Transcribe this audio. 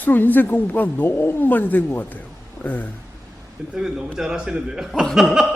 인생 공부가 너무 많이 된 것 같아요. 예. 인터뷰 너무 잘하시는데요.